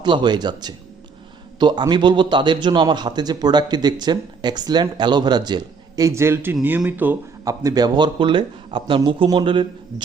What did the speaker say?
পাতলা হয়ে যাচ্ছে। তো আমি বলবো তাদের জন্য আমার হাতে যে প্রোডাক্টটি দেখছেন, excellent aloe vera gel, এই জেলটি নিয়মিত আপনি ব্যবহার করলে আপনার মুখমণ্ডলের